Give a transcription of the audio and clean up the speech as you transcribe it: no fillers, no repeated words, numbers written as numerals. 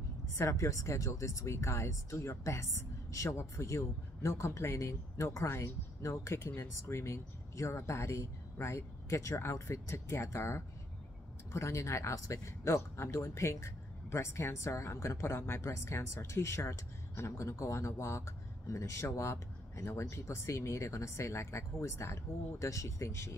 Set up your schedule this week, guys. Do your best. Show up for you. No complaining, no crying, no kicking and screaming. You're a baddie, right? Get your outfit together. Put on your night outfit. Look, I'm doing pink, breast cancer. I'm going to put on my breast cancer t-shirt and I'm going to go on a walk. I'm going to show up. I know when people see me, they're going to say like, who is that? Who does she think she